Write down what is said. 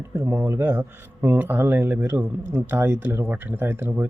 మీరు మామూలుగా ఆన్లైన్లో మీరు తాయిత్తులను కొట్టండి. తాయిత్తులను.